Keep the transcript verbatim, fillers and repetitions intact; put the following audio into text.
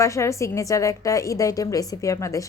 বাসার সিগনেচার একটা Eid item recipe আপনাদের।